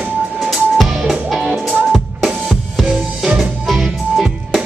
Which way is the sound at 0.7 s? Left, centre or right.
Centre.